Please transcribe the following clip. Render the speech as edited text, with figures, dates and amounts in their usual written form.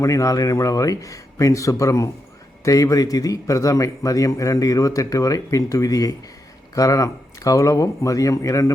மணி 4 நிமிடம் வரை, பின் சுப்பிரமம். தேய்பிறை திதி பிரதமை மதியம் 2:28 வரை, பின் துவிதியை. கரணம் கௌலவம் மதியம் 2.